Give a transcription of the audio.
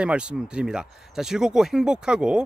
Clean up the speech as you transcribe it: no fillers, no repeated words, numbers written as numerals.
말씀드립니다. 자, 즐겁고 행복하고.